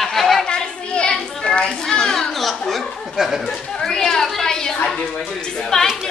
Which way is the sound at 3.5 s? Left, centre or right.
Centre.